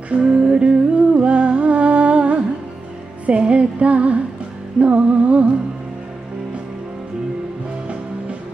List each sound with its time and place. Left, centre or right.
0.1 s music: right